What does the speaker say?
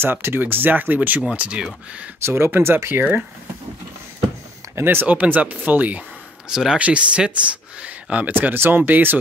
Up to do exactly what you want to do. So it opens up here, and this opens up fully. So it actually sits. It's got its own base, so